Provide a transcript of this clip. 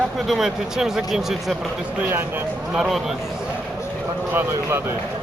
Як ви думаєте, чим закінчиться протистояння народу з так званою владою?